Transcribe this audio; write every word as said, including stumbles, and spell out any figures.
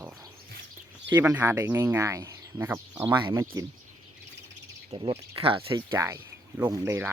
ที่มันหาได้ง่ายๆนะครับ เอามาให้มันกิน จะลดค่าใช้จ่ายลงได้หลาย